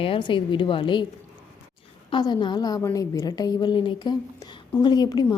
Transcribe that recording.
தயார் செய்து விடுவாளே. அதனால் அவனை விரட்ட இவள் நினைக்க, உங்களுக்கு எப்படி?